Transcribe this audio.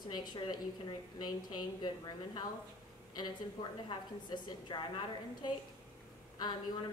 To make sure that you can maintain good rumen health, and it's important to have consistent dry matter intake. You want to